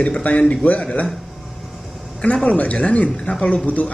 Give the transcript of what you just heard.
Jadi pertanyaan di gue adalah, kenapa lo nggak jalanin? Kenapa lo butuh